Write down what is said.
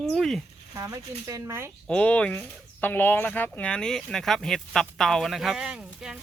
ย ถามว่ากินเป็นไหม โอ้ยต้องลองแล้วครับ งานนี้นะครับ เห็ดตับเต่านะครับ แกงแกง